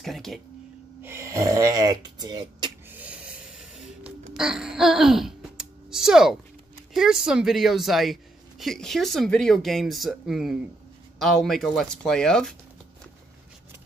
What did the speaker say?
Gonna get hectic. So, here's some videos here's some video games I'll make a Let's Play of.